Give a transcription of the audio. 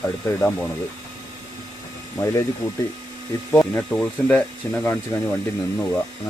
അടുത്ത ഇടാൻ പോണത്. മൈലേജ് കൂട്ടി ഇപ്പോൾ പിന്നെ ടൂൾസിന്റെ ചിഹ്നം കാണിച്ച് കഴിഞ്ഞ് വണ്ടി നിന്ന് പോവുക.